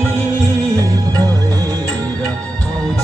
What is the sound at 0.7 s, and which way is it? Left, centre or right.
Music, right.